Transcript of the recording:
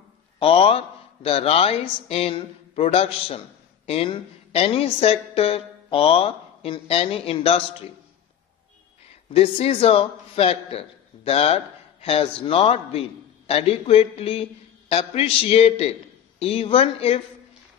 or the rise in production in any sector or in any industry. This is a factor that has not been adequately appreciated, even if